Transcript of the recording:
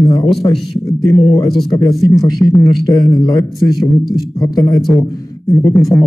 Ausweichdemo, also es gab ja 7 verschiedene Stellen in Leipzig und ich habe dann also im Rücken vom